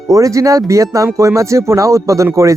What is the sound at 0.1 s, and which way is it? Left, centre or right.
Speech, right.